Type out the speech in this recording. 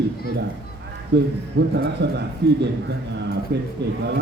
ไม่ได้ ซึ่งพุทธลักษณะที่เด่นสง่าเป็นเอกลักษณ์